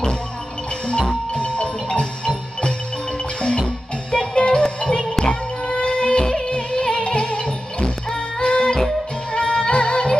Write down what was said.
จะนึกสิ่งใด อาย